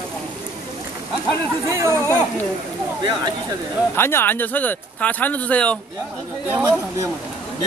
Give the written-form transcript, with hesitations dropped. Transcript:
아, 잔을 드세요. 그냥 앉으셔야 돼요. 아니요, 앉아서 다 잔을 드세요. 매운맛, 매운맛.